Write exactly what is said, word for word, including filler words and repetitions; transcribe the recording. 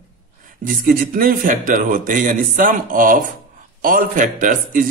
जिसके जितने भी फैक्टर होते हैं, यानी sum of all factors is.